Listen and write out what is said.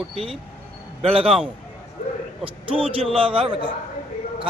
ಬೆಳಗಾವಿ ಅಷ್ಟೂ ಜಿಲ್ಲಾದಾಗ.